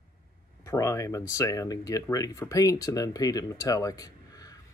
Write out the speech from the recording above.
Prime and sand and get ready for paint, and then paint it metallic.